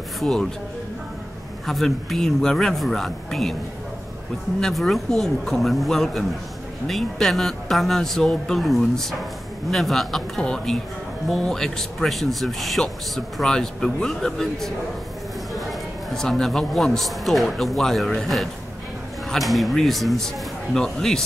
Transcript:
Fold, having been wherever I'd been, with never a homecoming welcome, nae banners or balloons, never a party, more expressions of shock, surprise, bewilderment, as I never once thought a wire ahead. I had me reasons, not least.